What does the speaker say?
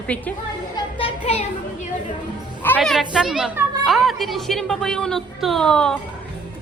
Peki? Kaydıraktan kayalım diyorum. Kaydıraktan mı? Aa, Derin Şirin Baba'yı unuttu.